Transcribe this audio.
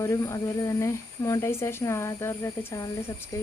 അതുപോലെ തന്നെ monetisation ആകാത്തവരുടെയൊക്കെ channel subscribe.